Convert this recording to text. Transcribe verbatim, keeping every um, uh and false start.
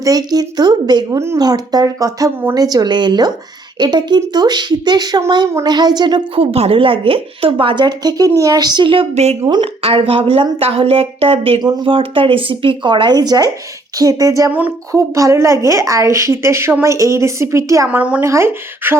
কিন্তু বেগুন ভর্তার কথা মনে চলে এলো। এটা কিন্তু শীতের সময় মনে হয় যেন খুব ভালো লাগে। তো বাজার থেকে নিয়ে আসছিল বেগুন, আর ভাবলাম তাহলে একটা বেগুন ভর্তা রেসিপি করাই যায়। খেতে যেমন খুব ভালো লাগে, আর শীতের সময় এই রেসিপিটি আমার মনে হয় সব।